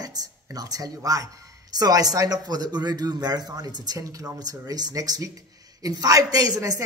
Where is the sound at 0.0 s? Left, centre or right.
Right.